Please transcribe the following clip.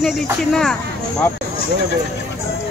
Ini di Cina. Maaf, boleh, boleh.